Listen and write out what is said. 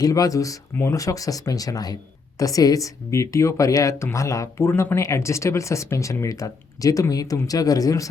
मागील बाजूस monoshock suspension आहेत. तसेच BTO पर्यायात तुम्हाला पूर्णपणे ॲडजस्टेबल सस्पेन्शन मिळतात, जे तुम्ही तुमच्या गरजेनुसार.